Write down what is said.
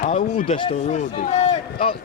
A uderz to, Rudy. A,